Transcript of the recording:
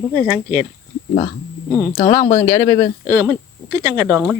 บ่เคยสังเกต บ่ อืม ต้องลองเบิ่งเดี๋ยวได้ไปเบิ่ง เออมันคือจังกระดองมัน